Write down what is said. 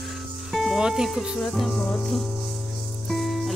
बहुत ही खूबसूरत है, बहुत ही।